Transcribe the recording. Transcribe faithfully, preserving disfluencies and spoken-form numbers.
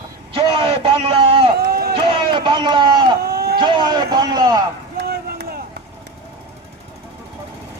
Joy Bangla, Joy Bangla, Joy Bangla.